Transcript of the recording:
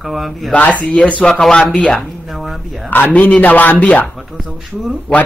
Akawaambia, Basi Yesu akawaambia, Amini nawaambia, amini nawaambia, watoza ushuru.